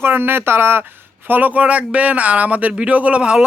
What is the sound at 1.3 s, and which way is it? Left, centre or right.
Speech, right.